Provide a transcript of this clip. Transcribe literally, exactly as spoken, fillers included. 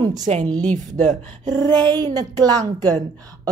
Zijn liefde, reine klanken.